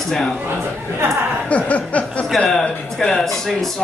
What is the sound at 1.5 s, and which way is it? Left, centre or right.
Speech, left.